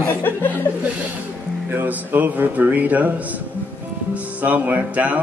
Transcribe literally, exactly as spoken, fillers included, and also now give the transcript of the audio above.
It was over burritos, somewhere down.